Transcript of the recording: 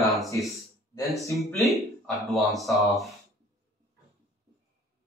Then simply advance of.